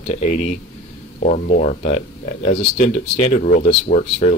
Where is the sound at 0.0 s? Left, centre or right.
Left.